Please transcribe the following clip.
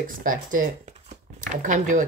Expect it. I've come to